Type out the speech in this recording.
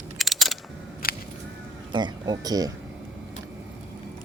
โอเค